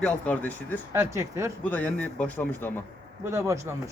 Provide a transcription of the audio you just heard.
Bir alt kardeşidir. Erkektir. Bu da yeni başlamış dama. Bu da başlamış.